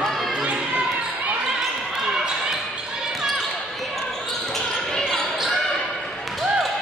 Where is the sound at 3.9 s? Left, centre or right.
Centre.